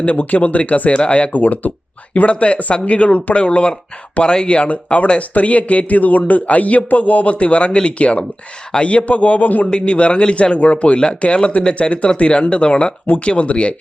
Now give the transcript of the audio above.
മുഖ്യമന്ത്രി കസേര അയാൾക്ക് കൊടുത്തു. ഇവിടത്തെ സംഘികൾ ഉൾപ്പെടെയുള്ളവർ പറയുകയാണ് അവിടെ സ്ത്രീയെ കയറ്റിയത് കൊണ്ട് അയ്യപ്പ കോപത്തിൽ വിറങ്ങലിക്കുകയാണെന്ന്. അയ്യപ്പ കോപം കൊണ്ട് ഇനി വിറങ്ങലിച്ചാലും കുഴപ്പമില്ല. കേരളത്തിന്റെ ചരിത്രത്തിൽ 2 തവണ മുഖ്യമന്ത്രിയായി.